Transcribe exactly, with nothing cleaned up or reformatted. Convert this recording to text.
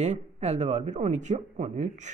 Elde var bir, on iki, on üç.